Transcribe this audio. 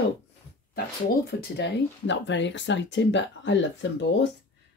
So that's all for today. Not very exciting, but I love them both.